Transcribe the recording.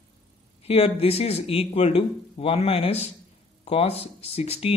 Here this is equal to 1 minus cos 16